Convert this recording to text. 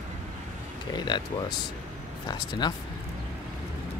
Okay, that was fast enough.